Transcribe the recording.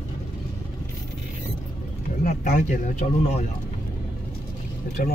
Là tăng chỉ là cho lúc nào vậy? Cho.